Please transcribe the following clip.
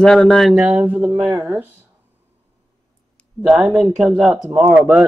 Out of 99 for the Mariners. Diamond comes out tomorrow, bud.